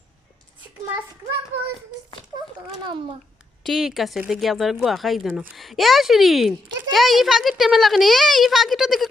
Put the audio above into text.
Sigma sigma sigma. ঠিক আছে, দেখি আপনার গোয়া খাই দেন। এ শিরিন, এ ই ফাঁকির টেমে লাগনি, এ ই ফাঁকিটা দেখি।